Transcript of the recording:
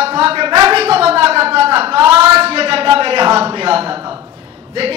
था कि मैं भी तमन्ना करता था काश ये झंडा मेरे हाथ में आ जाता। लेकिन।